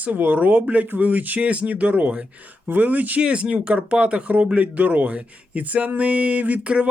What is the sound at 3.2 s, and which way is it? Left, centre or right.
Speech, right.